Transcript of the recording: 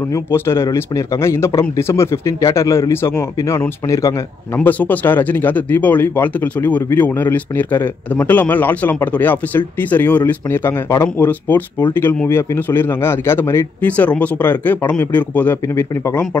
New போஸ்டரை release பண்ணியிருக்காங்க. இந்த படம் டிசம்பர் 15 தியேட்டர்ல ரிலீஸ் ஆகும் அப்படின்னு அனௌன்ஸ் பண்ணியிருக்காங்க. நம்ம சூப்பர் ஸ்டார் ரஜினிகாந்த் தீபாவளி வாழ்த்துக்கள் சொல்லி ஒரு வீடியோ ஒன்று ரிலீஸ் பண்ணியிருக்காரு. அது மட்டும் இல்லாமல் லால் சலாம் படத்துடைய அஃபிஷியல் டீசரையும் ரிலீஸ் பண்ணியிருக்காங்க. படம் ஒரு sports political movie அப்படின்னு சொல்லியிருந்தாங்க. அதுக்கேற்ற மாதிரி டீசர் ரொம்ப சூப்பரா இருக்கு. படம் எப்படி இருக்க போகுது அப்படின்னு வெயிட் பண்ணி பார்க்கலாம்.